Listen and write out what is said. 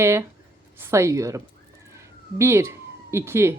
Sayıyorum. 1, 2,